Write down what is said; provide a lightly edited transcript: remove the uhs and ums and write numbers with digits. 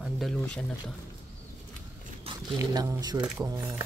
Andalusian na to. Hindi lang sure kung